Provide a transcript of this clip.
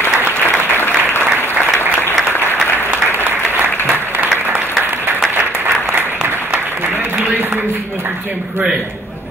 Congratulations to Mr. Tim Craig.